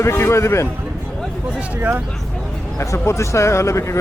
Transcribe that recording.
বিক্রি করে দিবেন? 25 টাকা। 125 টাকা হলে বিক্রি।